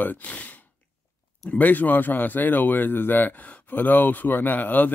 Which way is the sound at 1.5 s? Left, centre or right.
Left.